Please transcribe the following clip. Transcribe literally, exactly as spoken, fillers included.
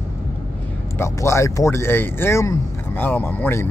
About five forty A M I'm out on my morning.